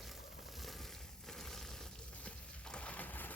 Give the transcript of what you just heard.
(no speech)